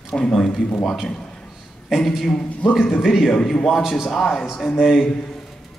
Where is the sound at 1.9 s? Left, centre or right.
Centre.